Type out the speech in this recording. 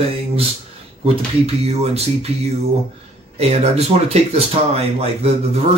Things with the PPU and CPU. And I just want to take this time, like the